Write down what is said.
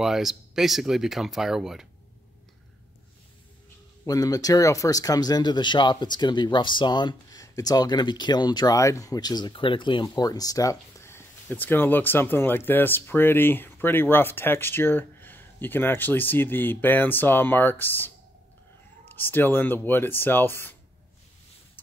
Basically become firewood. When the material first comes into the shop, it's going to be rough sawn. It's all going to be kiln dried, which is a critically important step. It's going to look something like this, pretty rough texture. You can actually see the bandsaw marks still in the wood itself.